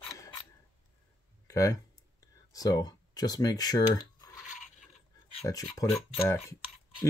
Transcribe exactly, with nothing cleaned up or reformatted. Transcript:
Okay, so just make sure that you put it back.